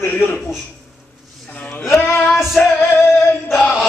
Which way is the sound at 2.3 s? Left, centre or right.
Centre.